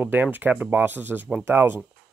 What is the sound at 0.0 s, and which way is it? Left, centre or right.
Speech, right.